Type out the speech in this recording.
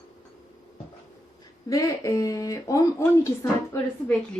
Ve 10-12 saat arası bekleyeceğim.